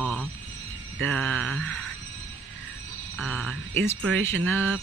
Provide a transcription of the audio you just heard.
The inspirational.